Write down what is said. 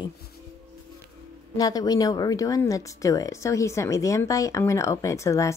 Now that we know what we're doing, let's do it. So he sent me the invite. I'm going to open it to the last.